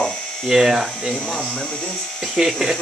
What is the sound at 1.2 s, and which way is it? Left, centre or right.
Speech, centre.